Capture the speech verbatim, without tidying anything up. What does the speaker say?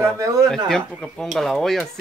Es tiempo que ponga la olla así.